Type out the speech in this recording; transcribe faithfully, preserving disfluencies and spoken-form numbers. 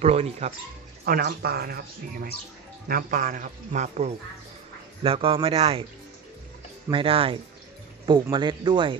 โปรนิกครับ เอาน้ำปลานะครับนี่เห็นไหม น้ำปลานะครับ มาปลูก แล้วก็ไม่ได้ ไม่ได้ ปลูกเมล็ดด้วย